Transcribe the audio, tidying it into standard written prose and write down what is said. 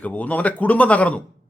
പോകുന്നു. അവന്റെ കുടുംബം തകർന്നു.